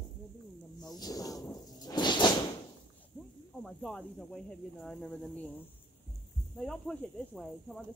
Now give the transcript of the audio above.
They're being the most loud right now. Oh my god, these are way heavier than I remember them being. No, don't push it this way. Come on this.